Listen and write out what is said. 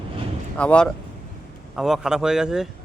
আবার আবহাওয়া খারাপ হয়ে গেছে।